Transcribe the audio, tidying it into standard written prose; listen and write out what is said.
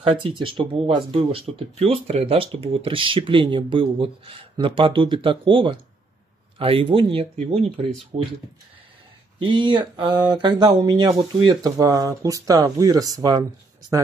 Хотите, чтобы у вас было что-то пестрое, да, чтобы вот расщепление было вот наподобие такого, а его нет, его не происходит. И когда у меня вот у этого куста выросла,